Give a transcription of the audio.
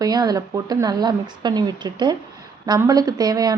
அதில் போட்டு நல்லா மிக்ஸ் பண்ணி விட்டுட்டு நம்மளுக்கு தேவையான.